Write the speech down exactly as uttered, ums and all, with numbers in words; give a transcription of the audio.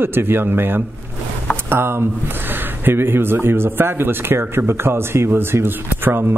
Young man. Um, he, he was a, he was a fabulous character because he was he was from.